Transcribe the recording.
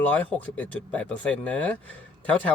161.8%นะ แถวแถว